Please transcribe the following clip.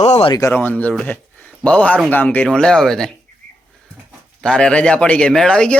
વારી કરવાની જરૂર છે. બહુ સારું કામ કર્યું. લે હવે તે તારે રજા પડી ગઈ, મેળ આવી ગયો.